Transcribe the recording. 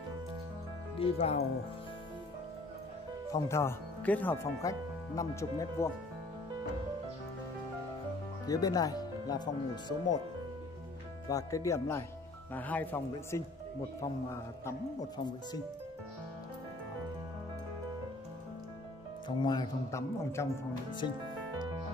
Đi vào phòng thờ kết hợp phòng khách 50 m². Phía bên này là phòng ngủ số 1 và cái điểm này là hai phòng vệ sinh, một phòng tắm, một phòng vệ sinh. Phòng ngoài phòng tắm, phòng trong phòng vệ sinh.